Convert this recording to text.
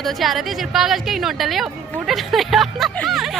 तो चाह रहे थे सिर्फ कागज के ही नोट डले, फूटे डले।